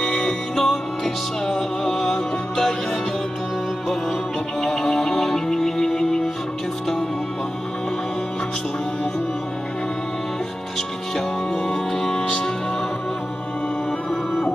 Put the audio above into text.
Γινόντουσαν τα γένια του μπαμπάνι και φτάνω πάνω στο βουνό, τα σπίτια ολοκλειστά.